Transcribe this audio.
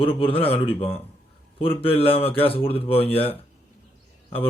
பொறுப்பு இருந்தால் நான் கண்டுபிடிப்போம். பொறுப்பே இல்லாமல் கேஸை கொடுத்துட்டு போவீங்க. அப்புறம்.